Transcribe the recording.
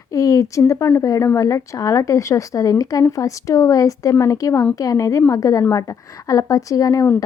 ఈ చింతపండు వేయడం వల్ల చాలా టేస్ట్ వస్తుందండి. కానీ ఫస్ట్ వేస్తే మనకి వంకాయ అనేది మగ్గదనమాట, అలా పచ్చిగానే ఉంటుంది.